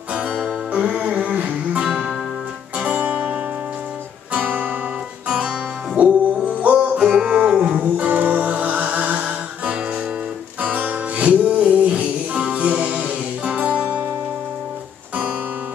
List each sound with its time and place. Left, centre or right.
0.7 s music: right
1.9 s music: centre
2.8 s music: right
4.5 s music: right
5.9 s music: right
7.1 s music: centre